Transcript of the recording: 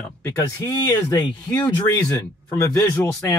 Because he is the huge reason from a visual standpoint.